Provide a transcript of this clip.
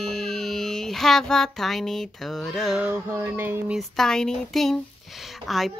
We have a tiny turtle, her name is Tiny Tim. I